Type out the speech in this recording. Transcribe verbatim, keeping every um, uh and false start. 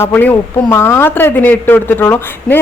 പുളിയും ഉപ്പും മാത്രമേ ഇതിന് ഇട്ട് കൊടുത്തിട്ടുള്ളൂ. പിന്നെ.